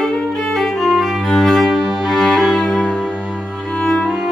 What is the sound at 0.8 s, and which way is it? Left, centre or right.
Cello, centre.